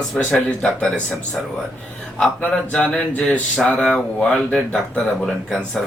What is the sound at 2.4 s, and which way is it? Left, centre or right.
Speech, centre.